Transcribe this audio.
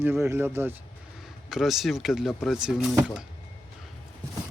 Виглядати кросівки для працівника.